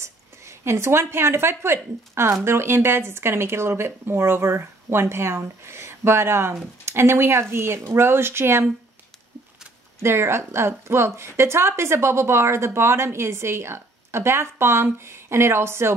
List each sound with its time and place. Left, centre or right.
0.0 s a woman's voice: right
10.0 s a woman's voice: right